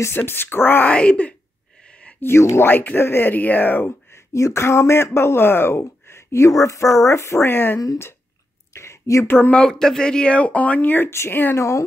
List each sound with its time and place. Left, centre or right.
0.0 s speech: left
0.9 s speech: centre
2.0 s a sound: left
2.3 s speech: left
4.3 s speech: left
8.7 s a sound: left
9.3 s speech: left
9.6 s speech: centre; by 11.6 s left